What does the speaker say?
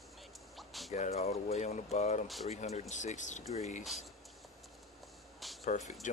I got it all the way on the bottom, 360 degrees. Perfect.